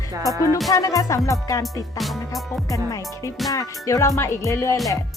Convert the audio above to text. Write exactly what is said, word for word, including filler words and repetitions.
ขอบคุณทุกท่านนะคะสำหรับการติดตามนะคะ พบกันใหม่คลิปหน้า เดี๋ยวเรามาอีกเรื่อยๆแหละ